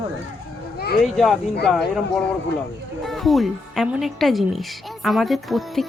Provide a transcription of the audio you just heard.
এই যা দিনটা এরকম বড় বড় ফুল হবে। ফুল এমন একটা জিনিস আমাদের প্রত্যেক।